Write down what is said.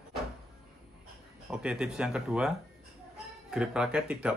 Oke, tips yang kedua, grip raket tidak